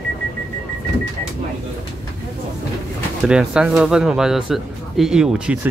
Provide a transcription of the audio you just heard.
10点32分，出发的是1157次。